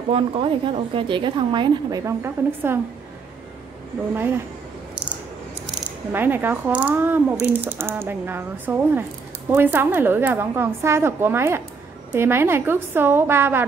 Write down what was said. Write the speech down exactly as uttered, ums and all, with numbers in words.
Bon có thì khá là ok, chỉ cái thân máy này nó bị bong tróc cái nước sơn. Đuôi máy đây. Thì máy này có khóa mô pin à, bằng số này. Mô pin sóng này lưỡi gà vẫn còn xa thật của máy ạ. Thì máy này cước số ba vào.